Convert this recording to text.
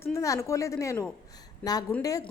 అనుకోలేదు నేను. నా గుండె.